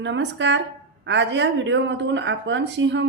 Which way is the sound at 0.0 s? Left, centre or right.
Right.